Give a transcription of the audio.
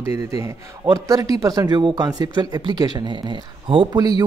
दे देते हैं और 30% जो है वो कॉन्सेप्चुअल एप्लीकेशन है। Hopefully you.